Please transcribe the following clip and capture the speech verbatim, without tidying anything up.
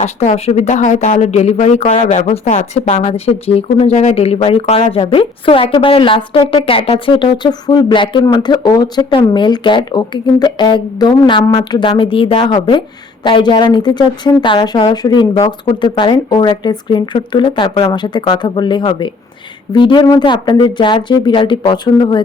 আসতে অসুবিধা হয়, তাহলে ডেলিভারি করার ব্যবস্থা আছে। বাংলাদেশের যে কোনো জায়গায় ডেলিভারি করা যাবে। সো একেবারে লাস্টে একটা ক্যাট আছে, এটা হচ্ছে ফুল ব্ল্যাকের মধ্যে। ও হচ্ছে একটা মেল ক্যাট। ওকে কিন্তু একদম নামমাত্র দামে দিয়ে দেওয়া হবে। তাই যারা নিতে চাচ্ছেন, তারা সরাসরি ইনবক্স করতে পারেন। ওর একটা স্ক্রিনশট তুলে তারপর আমার সাথে কথা বললেই হবে। ভিডিওর মধ্যে আপনাদের যার যে বিড়ালটি পছন্দ হয়েছে।